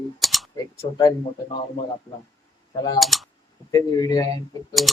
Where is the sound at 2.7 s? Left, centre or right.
Centre.